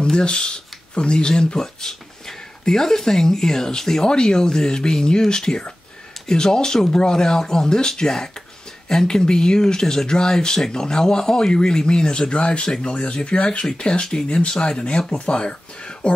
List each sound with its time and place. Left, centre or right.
0.0 s speech: centre